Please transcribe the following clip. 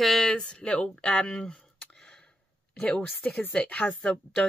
Little stickers that has the